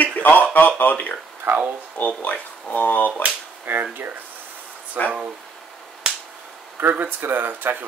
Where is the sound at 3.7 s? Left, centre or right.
Right.